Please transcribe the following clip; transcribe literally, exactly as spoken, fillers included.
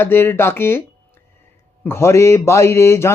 ডাকে ঘরে বাইরে।